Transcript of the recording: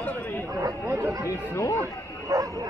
Wieso?